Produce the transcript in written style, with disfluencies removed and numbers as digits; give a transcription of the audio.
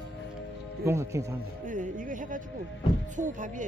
농사 괜찮은데. 예, 이거 해가지고 소밥이에요.